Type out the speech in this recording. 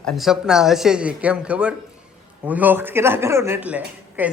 અને સપના હશે જ, કેમ ખબર? હું જોક્સ કર્યા કરું ને એટલે કઈ.